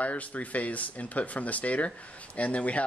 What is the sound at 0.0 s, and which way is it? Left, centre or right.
Speech, left.